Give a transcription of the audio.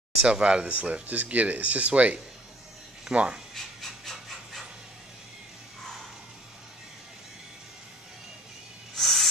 Yourself out of this lift. Just get it. It's just weight. Come on.